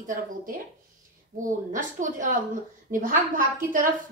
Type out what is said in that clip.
तरफ होते हैं वो नष्ट हो, निभाग भाग की तरफ।